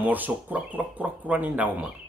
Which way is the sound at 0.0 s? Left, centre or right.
Right.